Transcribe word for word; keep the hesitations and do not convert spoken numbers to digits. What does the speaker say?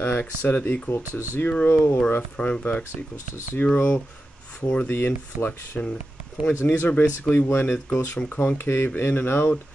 x, set it equal to zero, or f prime of x equals to zero for the inflection points. And these are basically when it goes from concave in and out.